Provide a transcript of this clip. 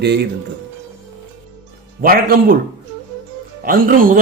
இருந்தது. வழக்கம்போல் அன்றும்.